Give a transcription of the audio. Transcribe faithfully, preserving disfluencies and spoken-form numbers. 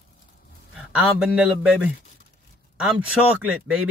I'm vanilla, baby. I'm chocolate, baby.